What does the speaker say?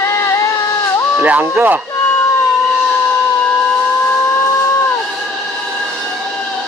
两个。